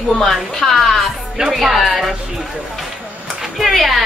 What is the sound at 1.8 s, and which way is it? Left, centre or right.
Speech, centre.